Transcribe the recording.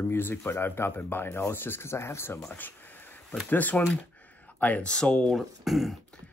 Music, but I've not been buying Elvis just because I have so much. But this one I had sold.